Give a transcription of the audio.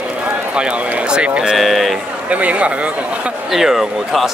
我有嘅，save 嘅。你咪影埋佢嗰個。一樣喎，class。